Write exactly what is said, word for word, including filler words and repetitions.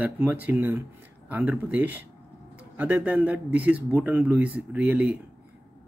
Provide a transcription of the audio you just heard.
That much in uh, Andhra Pradesh. Other than that, this is Bhutan blue is really.